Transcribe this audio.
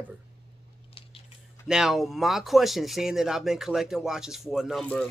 Now, my question, seeing that I've been collecting watches for a number of